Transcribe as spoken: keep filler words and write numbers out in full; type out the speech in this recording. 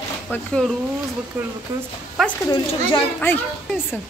Bakıyoruz, bakıyoruz, bakıyoruz. Başka da öyle çok güzel. Ay, misin?